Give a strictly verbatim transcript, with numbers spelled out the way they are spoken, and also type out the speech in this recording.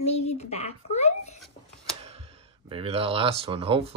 Maybe the back one? Maybe that last one. Hopefully.